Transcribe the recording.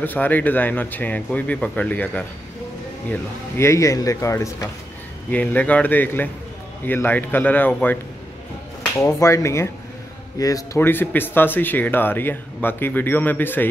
सारे डिज़ाइन अच्छे हैं, कोई भी पकड़ लिया कर। ये लो, यही है इनले कार्ड इसका। ये इनले कार्ड देख लें, ये लाइट कलर है, ऑफ वाइट नहीं है, ये थोड़ी सी पिस्ता सी शेड आ रही है। बाकी वीडियो में भी सही।